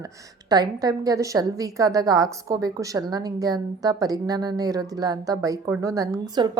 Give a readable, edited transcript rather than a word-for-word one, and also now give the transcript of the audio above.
Time ಟೈಮ್ಗೆ ಅದು shell weak ಆದಾಗ ಹಾಕ್ಸ್ಕೋಬೇಕು ಶೆಲ್ನ ನಿಮಗೆ ಅಂತ ಪರಿಜ್ಞಾನನೇ ಇರೋದಿಲ್ಲ ಅಂತ ಬೈಕೊಂಡು ನನ್ಗೆ ಸ್ವಲ್ಪ.